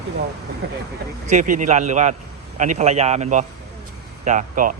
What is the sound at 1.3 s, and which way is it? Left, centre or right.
Speech, right.